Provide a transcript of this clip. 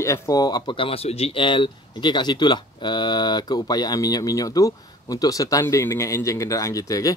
F4, apakah masuk GL. Okey, kat situlah keupayaan minyak-minyak tu untuk setanding dengan enjin kenderaan kita. Okey.